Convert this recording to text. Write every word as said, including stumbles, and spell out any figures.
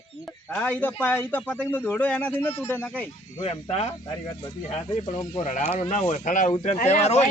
હા, ઈ તો પ- ઈ તો પતંગ નો દોરડો એનાથી ન તૂટે ના કઈ. જો એમ તા તારી વાત બધી હાચી, પણ આમ કોઈ રડાવાનો ના હોય, થડા ઉતરે તહેવાર હોય.